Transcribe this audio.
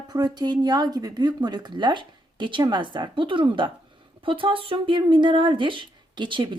Protein, yağ gibi büyük moleküller geçemezler. Bu durumda potasyum bir mineraldir, geçebilir.